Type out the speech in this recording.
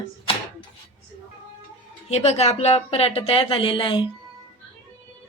हे बघा, आपला पराठा तयार झालेला आहे.